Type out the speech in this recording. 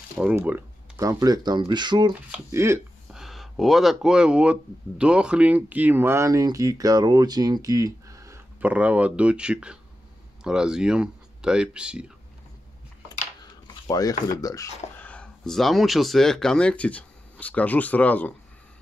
Рубль. Комплект амбушюр. И вот такой вот дохленький, маленький, коротенький проводочек, разъем Type-C. Поехали дальше. Замучился я их коннектить, скажу сразу.